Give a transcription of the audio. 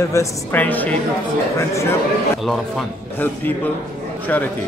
Service, friendship, friendship, a lot of fun, help people, charity.